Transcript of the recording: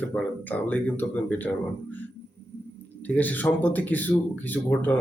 পারেন, তাহলেই কিন্তু আপনি বেটার মানুষ। ঠিক আছে? সম্প্রতি কিছু কিছু ঘটনা।